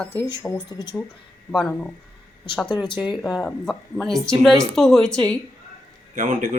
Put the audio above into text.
হাতে সমস্ত কিছু বানানো, সাথে রয়েছে মানে স্টিম রাইস তো হয়েছেই। কেমন?